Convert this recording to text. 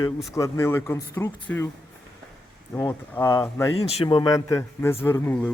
Ускладнили конструкцію, от, а на інші моменти не звернули.